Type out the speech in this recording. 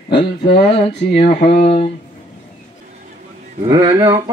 الفاتحة.